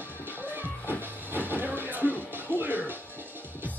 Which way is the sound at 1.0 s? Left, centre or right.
Right.